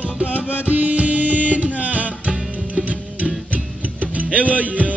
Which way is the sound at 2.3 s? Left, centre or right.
Right.